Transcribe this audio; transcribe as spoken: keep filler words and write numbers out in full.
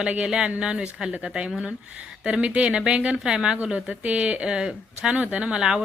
गेले आणि नॉनव्हेज खाल्लं का ताई म्हणून. तर मी ते ना बैंगन फ्राय मागवलं होतं, ते अं, छान होतं ना, मला आवड.